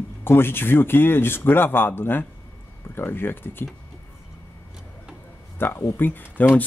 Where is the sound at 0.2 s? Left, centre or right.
Left.